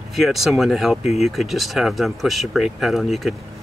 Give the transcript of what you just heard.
If you had someone to help you, you could just have them push the brake pedal and you could